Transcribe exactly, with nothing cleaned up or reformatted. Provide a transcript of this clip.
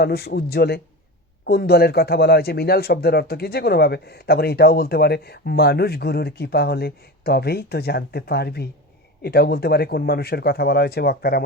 মানুষ উজ্জ্বলে, কোন দলের কথা বলা হয়েছে, মৃণাল শব্দের অর্থ কি, যে কোনোভাবে। তারপরে এটাও বলতে পারে মানুষ গুরুর কৃপা হলে তবেই তো জানতে পারবি, এটাও বলতে পারে কোন মানুষের কথা বলা হয়েছে বক্তারা।